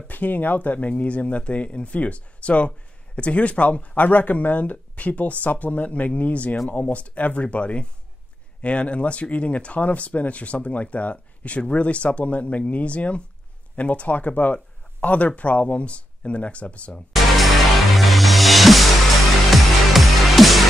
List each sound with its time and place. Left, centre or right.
0.1 s speech: left
17.1 s music: centre